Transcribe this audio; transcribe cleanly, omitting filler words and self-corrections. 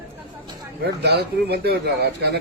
दादा, तुम्ही म्हणते राजकारण.